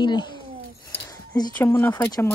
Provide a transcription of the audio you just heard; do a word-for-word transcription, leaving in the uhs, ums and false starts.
Zice mâna face.